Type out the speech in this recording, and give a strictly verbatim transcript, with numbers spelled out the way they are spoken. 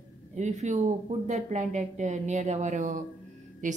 If you put that plant at uh, near our uh, this.